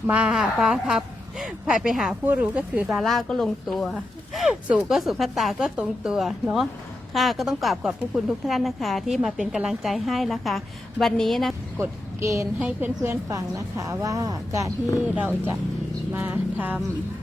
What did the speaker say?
มาพาไปหาผู้รู้ก็คือซาร่าก็ลงตัว สุก็สุภัตตาก็ตรงตัวเนาะค่ะก็ต้องกราบขอบพระคุณทุกท่านนะคะ ที่มาเป็นกำลังใจให้นะคะ วันนี้นะกฎเกณฑ์ให้เพื่อนๆฟังนะคะว่าการที่เราจะ มาทำ